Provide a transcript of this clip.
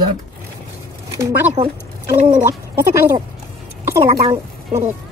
Back at home, I mean in India, they're still planning to extend the lockdown maybe.